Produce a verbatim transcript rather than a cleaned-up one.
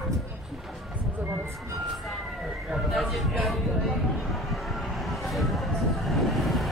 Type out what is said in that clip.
Sans avoir la.